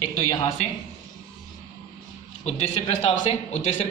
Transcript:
एक तो यहाँ से उद्देश्य प्रस्ताव से, उद्देश्य।